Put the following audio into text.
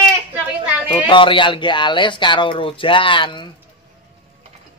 Ceritane. Tutorial nggih alis karo rujakan.